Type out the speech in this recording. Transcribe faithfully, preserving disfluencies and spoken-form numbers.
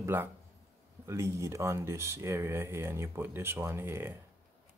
Black lead on this area here and you put this one here.